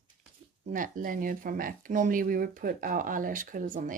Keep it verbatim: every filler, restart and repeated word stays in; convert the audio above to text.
lanyard from MAC. Normally we would put our eyelash curlers on the